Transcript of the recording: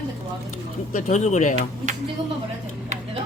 좋아하거든요. 그러니까 저도 그래요. 우리 친정 엄마 뭐라 합니다. 내가.